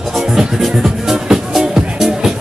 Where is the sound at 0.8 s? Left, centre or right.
Centre.